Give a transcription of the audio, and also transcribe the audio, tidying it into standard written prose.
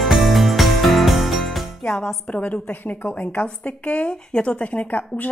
Já vás provedu technikou enkaustiky. Je to technika úžasná.